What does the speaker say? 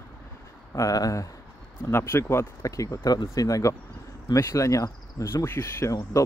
Na przykład takiego tradycyjnego myślenia, że musisz się